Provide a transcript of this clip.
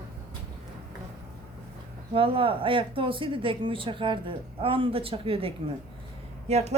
Vallahi ayakta olsaydı dekmüğü çakardı. Anında çakıyor dekmüğü. Yaklaş.